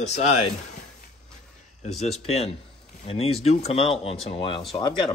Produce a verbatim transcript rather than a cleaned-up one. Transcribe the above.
The side is this pin, and these do come out once in a while, so I've got a